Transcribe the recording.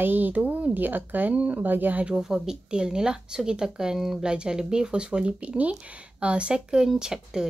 Air tu dia akan bahagian hydrophobic tail ni lah. So kita akan belajar lebih fosfolipid ni second chapter.